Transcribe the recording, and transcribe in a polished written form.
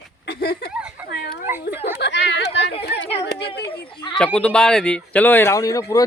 ચક્કુ તો બહાર હતી. ચલો, એ રાઉન્ડ એનો પૂરો.